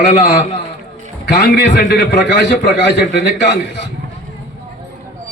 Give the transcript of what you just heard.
కాంగ్రెస్ అంటేనే ప్రకాష్, ప్రకాష్ అంటేనే కాంగ్రెస్.